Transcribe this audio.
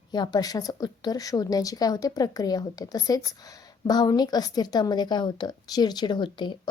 या प्रश्नाचं उत्तर शोधण्याची काय होते? प्रक्रिया होते. तसेच भावनिक अस्थिरतामध्ये काय होतं? चिडचिड होते.